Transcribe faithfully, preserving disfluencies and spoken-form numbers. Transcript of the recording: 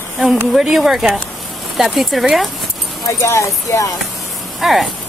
And where do you work at? That pizzeria? I guess, yeah. All right.